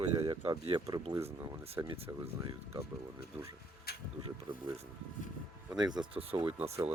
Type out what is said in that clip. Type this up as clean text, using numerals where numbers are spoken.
Яка б'є приблизно, вони самі це визнають, каби вони дуже, дуже приблизно. Вони їх застосовують населений.